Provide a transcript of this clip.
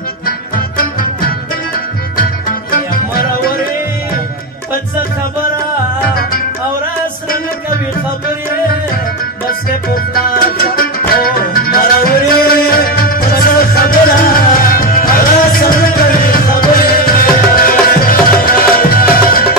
مرورې په څه خبره او راسره نه کوي خبرې، بس دې پخلا شه. او مرورې په څه خبره او راسره نه کوي خبرې.